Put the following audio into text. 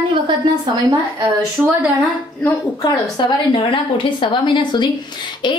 વખતના સમયમાં સુવાદાણાનો ઉકાળો સવારે નરણા કોઠે 1.25 મહિના સુધી એ.